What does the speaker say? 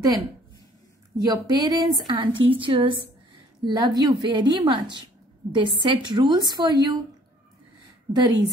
Them. Your parents and teachers love you very much. They set rules for you. The reason.